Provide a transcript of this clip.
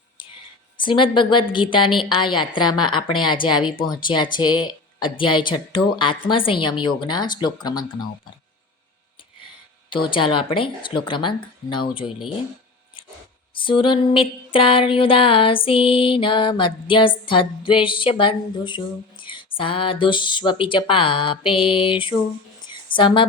શ્રીમદ ભગવદ્ ગીતાની આ યાત્રામાં આપણે આજે આવી પહોંચ્યા છે અધ્યાય છઠ્ઠો, આત્મસંયમ યોગના શ્લોક ક્રમાંક 9 પર. તો ચાલો આપણે શ્લોક ક્રમાંક 9 જોઈ લઈએ. સુહૃન્મિત્રાર્યુદાસીન મધ્યસ્થદ્વેષ્ય બંધુષુ સાધુષ્વપી ચ પાપેષુ. સમ.